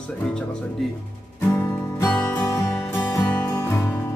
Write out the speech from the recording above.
Sa A tsaka sa D.